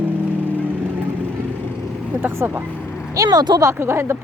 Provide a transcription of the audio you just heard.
딱 써봐. 이모 줘봐 그거 핸드폰.